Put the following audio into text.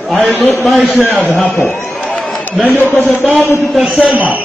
I will not buy shares hapo, na ndio kwa sababu tukasema.